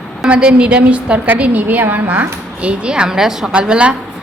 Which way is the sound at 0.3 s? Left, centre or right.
Centre.